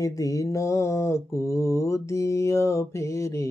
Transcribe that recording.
ଦିନକୁ ଦିଅ ଫେରେଇ।